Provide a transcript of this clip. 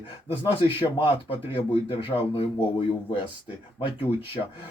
З нас іще мат потребують державною мовою ввести, матюча.